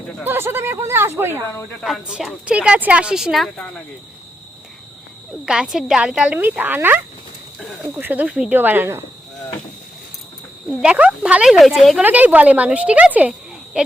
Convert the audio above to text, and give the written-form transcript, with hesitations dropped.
তোদের সাথে আমি আর কোনোদিন আসবোই না। আচ্ছা ঠিক আছে, আসিস না। গাছের ডাল টালমি তা না, শুধু ভিডিও বানানো। দেখো ভালোই হয়েছে, এগুলোকেই বলে মানুষ, ঠিক আছে?